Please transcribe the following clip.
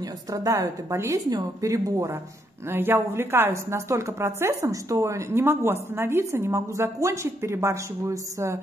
Страдаю этой болезнью перебора. Я увлекаюсь настолько процессом, что не могу остановиться, не могу закончить, перебарщиваю с